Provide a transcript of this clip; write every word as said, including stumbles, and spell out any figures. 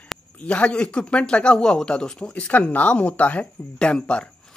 यह जो इक्विपमेंट लगा हुआ होता है दोस्तों, इसका नाम होता है डैम्पर।